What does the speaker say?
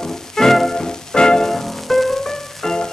(no speech)